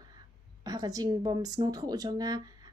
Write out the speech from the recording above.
Ha ka jingbym sngewthuh jong nga.